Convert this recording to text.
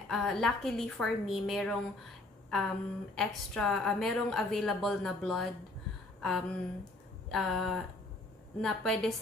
Luckily for me, merong available na blood na pwede.